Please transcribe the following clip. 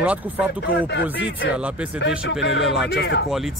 Cu faptul că opoziția la PSD și PNL la această coaliție.